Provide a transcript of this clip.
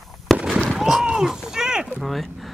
Oh shit!